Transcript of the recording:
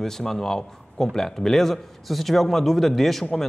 Esse manual completo, beleza? Se você tiver alguma dúvida, deixa um comentário.